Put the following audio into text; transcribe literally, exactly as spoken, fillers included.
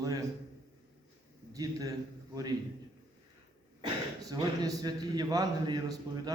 Коли діти хворіють. Сьогодні святі Євангелії розповідають.